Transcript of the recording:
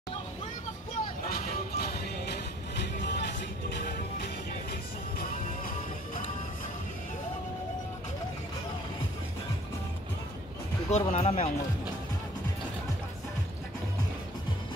एक और बनाना, मैं आऊँगा उसमें।